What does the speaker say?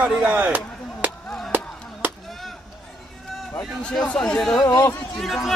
你来，来紧小算一下就好哦。